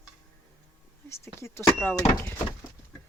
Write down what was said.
Ось такі то справоньки.